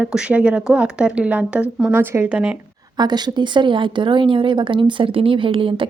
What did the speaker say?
ಖುಷಿಯಾಗಿರೋಕ್ಕೂ ಆಗ್ತಾ ಇರಲಿಲ್ಲ ಅಂತ ಮನೋಜ್ ಹೇಳ್ತಾನೆ. ಆಗ ಶ್ರುತಿ, ಸರಿ ಆಯಿತು ರೋಹಿಣಿಯವರೇ, ಇವಾಗ ನಿಮ್ಮ ಸರ್ದಿ, ನೀವು ಹೇಳಿ ಅಂತ.